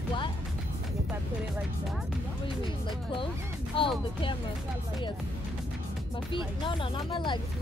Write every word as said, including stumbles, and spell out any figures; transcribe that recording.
What? Like if I put it like that. What do you mean? Like close? Oh, the camera. So you can see us. My feet? No, no, not my legs.